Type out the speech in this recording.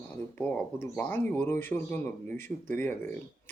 அது வாங்கி ஒரு வருஷம் வரைக்கும் அந்த இஷ்யூ தெரியாது.